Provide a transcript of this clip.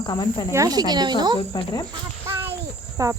Comment பண்ணுங்கள், நான் கண்டிப்பாக அப்லோட் பண்ணுறேன்.